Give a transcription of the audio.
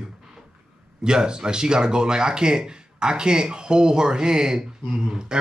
Yes, like she gotta go. Like I can't hold her hand.